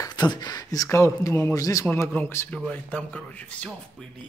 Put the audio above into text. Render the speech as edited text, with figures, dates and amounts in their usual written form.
Как-то искал, думал, может, здесь можно громкость прибавить. Там, короче, все в пыли.